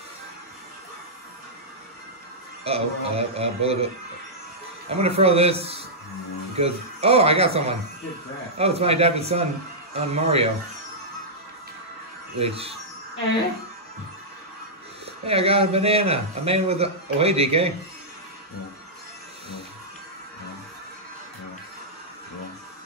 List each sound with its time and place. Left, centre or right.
2.6 s speech: centre
12.4 s speech: centre
15.2 s speech: centre